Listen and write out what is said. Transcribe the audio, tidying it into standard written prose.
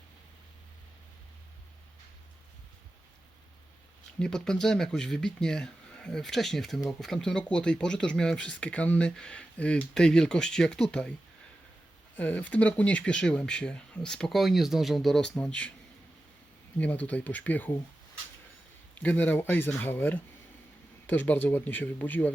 Nie podpędzałem jakoś wybitnie wcześniej w tym roku. W tamtym roku o tej porze to już miałem wszystkie kanny tej wielkości jak tutaj. W tym roku nie śpieszyłem się. Spokojnie zdążą dorosnąć. Nie ma tutaj pośpiechu. Generał Eisenhower też bardzo ładnie się wybudziła.